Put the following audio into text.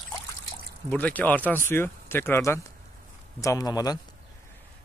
Buradaki artan suyu tekrardan damlamadan.